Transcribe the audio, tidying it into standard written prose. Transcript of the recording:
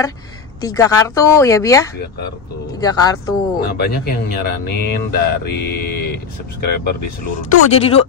3 kartu ya, Bi ya? 3 kartu. 3 kartu. Nah, banyak yang nyaranin dari subscriber di seluruh tuh jadi